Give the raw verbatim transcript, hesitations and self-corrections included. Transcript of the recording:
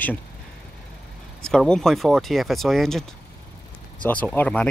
It's got a one point four T F S I engine. It's also automatic.